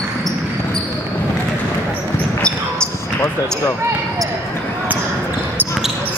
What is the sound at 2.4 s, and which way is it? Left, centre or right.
Basketball bounce, centre.